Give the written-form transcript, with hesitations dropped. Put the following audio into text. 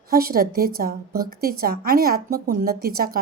हा श्रद्धेचा, भक्तीचा आणि आत्मक उन्नतीचा काळ.